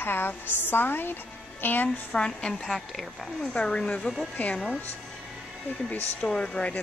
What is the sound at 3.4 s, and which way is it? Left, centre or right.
Speech, centre.